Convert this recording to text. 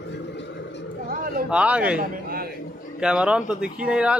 आ गए। कैमरा में तो दिख ही नहीं रहा।